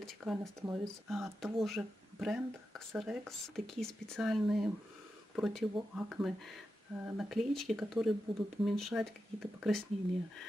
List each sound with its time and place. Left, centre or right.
0.0 s speech: centre
1.0 s speech: centre
8.3 s speech: centre
8.6 s speech: centre